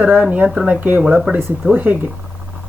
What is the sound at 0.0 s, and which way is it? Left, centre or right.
Speech, right.